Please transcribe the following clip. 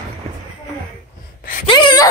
There's